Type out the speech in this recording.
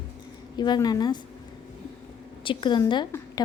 ಇವಾಗ ನಾನು ಚಿಕ್ಕದೊಂದು.